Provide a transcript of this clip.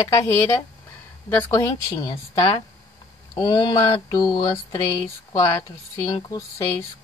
A carreira das correntinhas, tá? 1, 2, 3, 4, 5, 6.